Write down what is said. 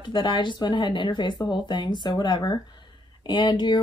That I just went ahead and interfaced the whole thing, so whatever. And you're